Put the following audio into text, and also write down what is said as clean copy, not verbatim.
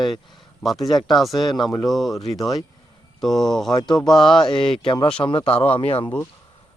বাতিজা একটা আছে, নাম হলো হৃদয়। তো হয়তো বা এই ক্যামেরার সামনে তারও আমি আনবো।